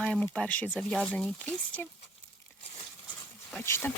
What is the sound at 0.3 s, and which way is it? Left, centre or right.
Speech, left.